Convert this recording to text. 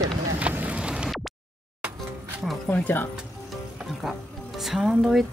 けどね。あ、このちゃん、なんかサンドイッ。